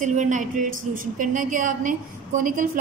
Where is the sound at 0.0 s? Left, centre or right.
Right.